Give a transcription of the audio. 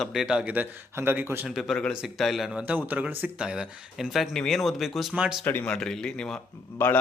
Update ಆಗಿದೆ, ಹಾಗಾಗಿ question ಪೇಪರ್ಗಳು ಸಿಗ್ತಾ ಇಲ್ಲ ಅನ್ನುವಂಥ ಉತ್ತರಗಳು ಸಿಗ್ತಾ ಇದೆ. ಇನ್ಫ್ಯಾಕ್ಟ್ ನೀವೇನು ಓದಬೇಕು, ಸ್ಮಾರ್ಟ್ ಸ್ಟಡಿ ಮಾಡಿರಿ. ಇಲ್ಲಿ ನೀವು ಭಾಳ.